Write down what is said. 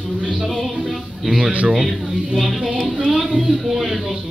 Ну чё?